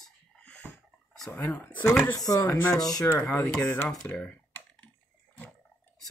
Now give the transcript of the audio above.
So I don't. So we just put on I'm not sure how to get it off of there.